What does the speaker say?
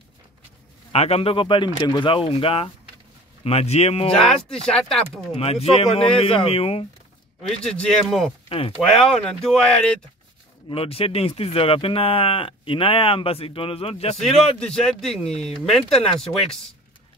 Akambeko pali mtengo za unga, ma GMO. Just shut up. Ma GMO, mealie meal. Which GMO? Wayaona, ndiwo wayaleta. Load shedding sitiziwa kapena inayamba, it was not just Si load shedding, maintenance works.